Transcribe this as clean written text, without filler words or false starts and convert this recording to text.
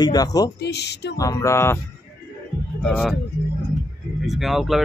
এই দেখো, আমরা ইস্ট বেঙ্গল ক্লাবের।